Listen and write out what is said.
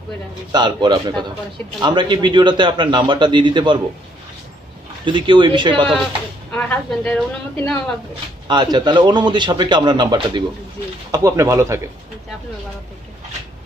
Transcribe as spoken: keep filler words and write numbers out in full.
তারপর আপনি কথা। আমরা কি ভিডিওটাতে আপনার নাম্বারটা দিয়ে দিতে পারবো যদি কেউ এই বিষয়ে কথা বলে? আমার হাজবেন্ডের অনুমতি নেওয়া লাগবে। আচ্ছা, তাহলে অনুমতি সাপেক্ষে আমরা নাম্বারটা দিব। আপু আপনি ভালো থাকেন। আচ্ছা, আপনিও ভালো থাকেন।